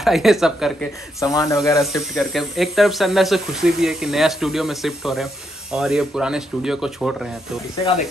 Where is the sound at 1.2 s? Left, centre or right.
Centre.